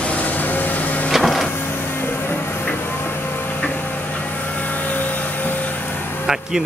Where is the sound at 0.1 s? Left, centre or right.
Left.